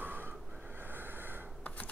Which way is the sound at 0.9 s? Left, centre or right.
Right.